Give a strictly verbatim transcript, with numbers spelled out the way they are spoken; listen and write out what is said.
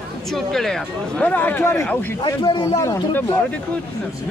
Cho'tkalayapti. Mana akvaring, akvaringlarni turibdi. Bor edi-ku.